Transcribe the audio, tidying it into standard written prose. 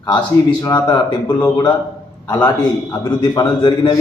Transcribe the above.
కాశీ విశ్వనాథ టెంపుల్లో కూడా అలాంటి అభివృద్ధి పనులు జరిగినవి.